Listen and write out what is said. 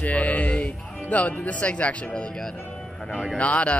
Jake. No, this egg's actually really good. I know, I got Not.